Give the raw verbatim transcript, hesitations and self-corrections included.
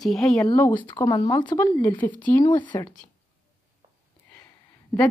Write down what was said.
هي ال lowest common multiple لل fifteen وال thirty. The.